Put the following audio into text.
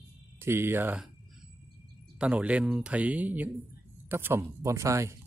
Thì ta nổi lên thấy những tác phẩm bonsai.